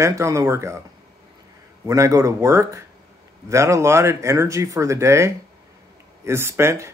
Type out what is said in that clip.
On the workout. When I go to work, that allotted energy for the day is spent.